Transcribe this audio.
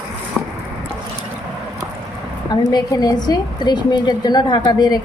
আমি মেখে নিয়েছি, 30 মিনিটের জন্য ঢাকা দিয়ে রেখে।